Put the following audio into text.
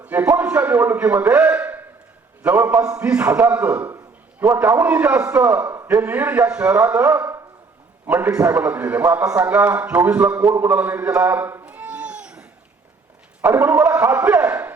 19च्या निवडणुकीमध्ये जवळपास 30,000चं किंवा त्याहूनही जास्त हे लीड या शहरानं मंडलिक साहेबांना दिलेले. मग आता सांगा, 24ला कोण कोणाला लीड देणार? आणि म्हणून मला खात्री आहे.